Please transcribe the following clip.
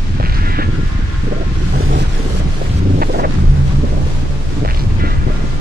(no speech)